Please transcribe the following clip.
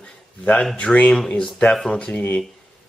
That dream is definitely